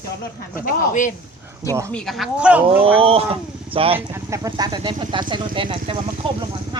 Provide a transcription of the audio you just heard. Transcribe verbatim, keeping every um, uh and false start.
จอดรถหันมาแต่เขาเว้นกินมีก็หักโครมลง โอ้ ใช่ แต่เพิ่นตัดแต่ได้เพิ่นตัดใส่รถได้นั่นแต่ว่ามันโคมลงมา